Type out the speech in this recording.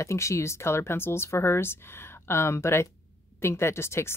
I think she used color pencils for hers, but I think that just takes